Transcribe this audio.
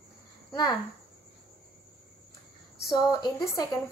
Nah, so in the second